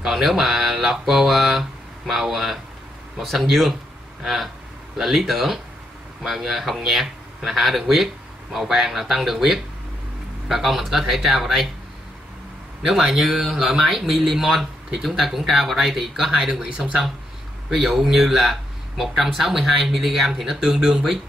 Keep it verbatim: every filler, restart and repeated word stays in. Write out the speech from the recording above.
Còn nếu mà lọt vô màu màu xanh dương à, là lý tưởng, màu hồng nhạt là hạ đường huyết, màu vàng là tăng đường huyết. Và con mình có thể tra vào đây. Nếu mà như loại máy milimol thì chúng ta cũng tra vào đây thì có hai đơn vị song song. Ví dụ như là một trăm sáu mươi hai mi li gam thì nó tương đương với.